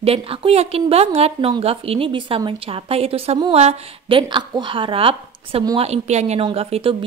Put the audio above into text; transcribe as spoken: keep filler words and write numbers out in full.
Dan aku yakin banget Nongaf ini bisa mencapai itu semua. Dan aku harap semua impiannya Nongaf itu.